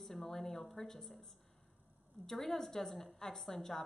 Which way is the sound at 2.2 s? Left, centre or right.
Centre.